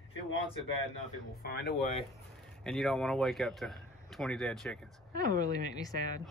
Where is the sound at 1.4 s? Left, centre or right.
Left.